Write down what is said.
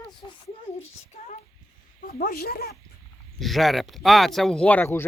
Сосна гірська або жереп. Жереб. А, це в горах уже.